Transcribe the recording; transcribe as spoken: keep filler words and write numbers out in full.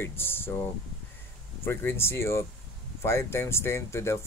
So frequency of five times ten to the